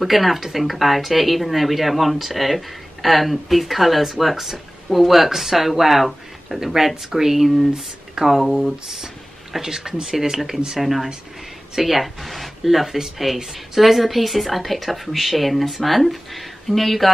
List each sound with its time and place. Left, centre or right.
0.0 s speech: centre
6.6 s speech: centre
8.4 s speech: centre